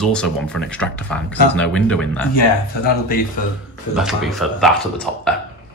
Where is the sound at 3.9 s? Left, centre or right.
Centre.